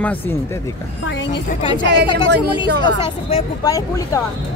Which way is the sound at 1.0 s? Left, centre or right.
Left.